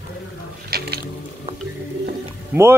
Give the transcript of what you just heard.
Mooi.